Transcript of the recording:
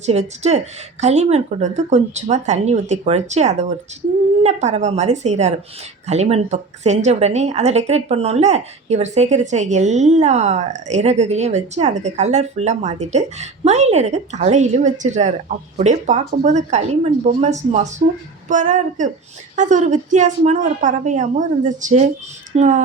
வச்சுட்டு களிமண் கொண்டு வந்து கொஞ்சமாக தண்ணி ஊற்றி குழச்சி அதை ஒரு சின்ன பறவை மாதிரி செய்கிறாரு. களிமண் செஞ்ச உடனே அதை டெக்கரேட் பண்ணோம்ல, இவர் சேகரித்த எல்லா இறகுகளையும் வச்சு அதுக்கு கலர்ஃபுல்லாக மாற்றிட்டு மயில் இறகு தலையிலும் வச்சிடுறாரு. அப்படியே பார்க்கும்போது களிமண் பொம்மை சும்மா சூப்பராக இருக்குது. அது ஒரு வித்தியாசமான ஒரு பறவையாகவும் இருந்துச்சு.